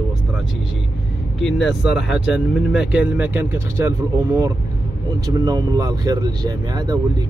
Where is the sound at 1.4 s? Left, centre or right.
Centre.